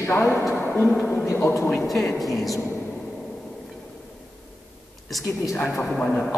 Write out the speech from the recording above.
Gestalt und um die Autorität Jesu. Es geht nicht einfach um eine